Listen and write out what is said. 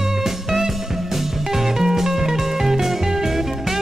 (no speech)